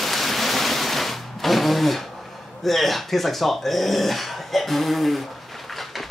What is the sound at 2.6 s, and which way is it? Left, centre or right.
Speech, centre.